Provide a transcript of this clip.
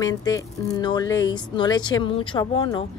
No le eché mucho abono.